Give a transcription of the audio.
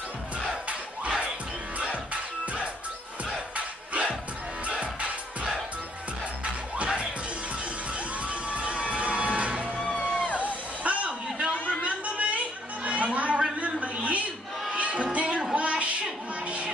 Oh, you don't remember me? Well, I remember you. But then why shouldn't?